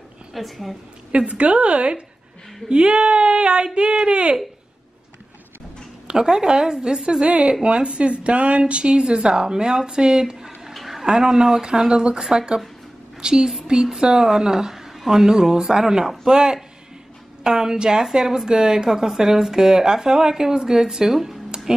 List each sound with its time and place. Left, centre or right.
0.3 s a woman's voice: centre
1.1 s a woman's voice: right
6.0 s speech: centre
10.7 s a sound: centre
11.1 s a woman's voice: centre